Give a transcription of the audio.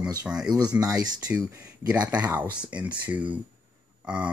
Much fun. It was nice to get out the house and to